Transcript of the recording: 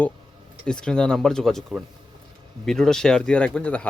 স্ক্রিনে দেওয়া নাম্বার যোগাযোগ করবেন। ভিডিওটা শেয়ার দিয়ে রাখবেন যাতে।